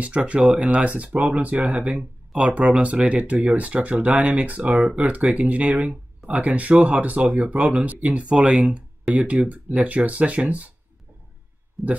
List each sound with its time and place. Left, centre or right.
0.0 s speech: right
11.8 s speech: centre